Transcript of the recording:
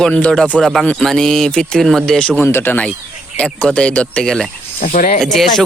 সুগন্ধটা পুরা মানে পৃথিবীর মধ্যে সুগন্ধটা নাই, এক কথায় ধরতে গেলে। তারপরে যে।